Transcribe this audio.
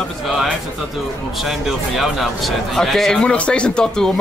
Het wel, hij heeft een tattoo op zijn bil van jouw naam gezet. Oké, ik moet nog steeds een tattoo op